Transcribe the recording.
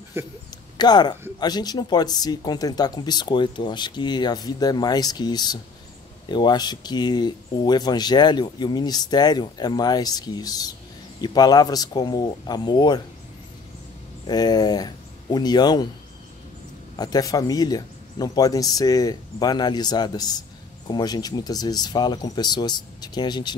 Cara, a gente não pode se contentar com biscoito. Eu acho que a vida é mais que isso. Eu acho que o evangelho e o ministério é mais que isso. E palavras como amor, união, até família, não podem ser banalizadas, como a gente muitas vezes fala com pessoas de quem a gente